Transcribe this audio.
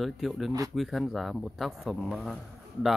Giới thiệu đến với quý khán giả một tác phẩm.